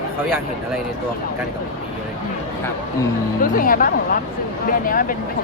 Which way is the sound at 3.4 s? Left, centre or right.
Left.